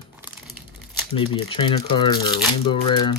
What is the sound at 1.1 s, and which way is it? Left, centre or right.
Speech, centre.